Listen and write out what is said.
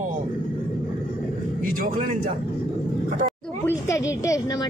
ಈ ಜೋಕ್ಲೆ ನಿಂಚ ಪುಲ್ತಡಿಟ್ಟು ನಮ್ಮ.